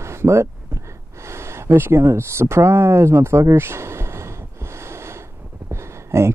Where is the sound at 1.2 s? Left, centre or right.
Right.